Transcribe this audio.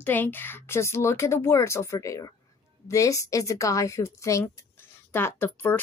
Think, just look at the words over there. This is the guy who thinks that the first.